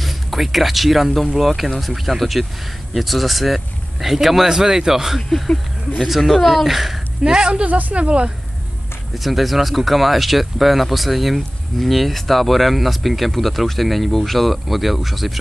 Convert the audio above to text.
Takový kratší random vlog, jenom jsem chtěl natočit něco zase. Hej, kamo, nezvedej to! Něco no. Ne, on to zasne, vole. Teď jsem tady zrovna s klukama, ještě na posledním dni s táborem na Spin Campu, Datro už tady není, bohužel odjel už asi před.